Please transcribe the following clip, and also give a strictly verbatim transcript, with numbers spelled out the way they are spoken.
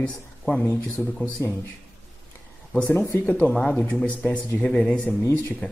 Com a mente subconsciente. Você não fica tomado de uma espécie de reverência mística.